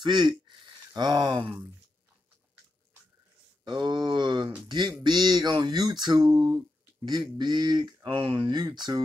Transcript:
Fit. Get big on YouTube. Get big on YouTube.